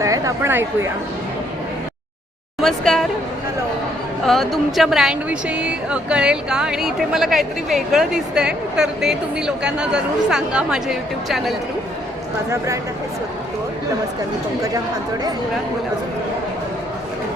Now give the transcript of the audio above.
आहेत, आपण ऐकूया. नमस्कार. हॅलो. तुमच्या ब्रँडविषयी कळेल का? आणि इथे मला काहीतरी वेगळं दिसतंय, तर ते तुम्ही लोकांना जरूर सांगा माझ्या YouTube channel through. माझा ब्रँड आहे स्वत्व. नमस्कार, मी पंकजा खांजोडे. जोरात बोला. अजून.